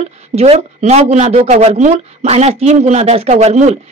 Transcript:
जोड़ 9 गुना 2 का वर्गमूल माइनस 3 गुना 10 का वर्गमूल।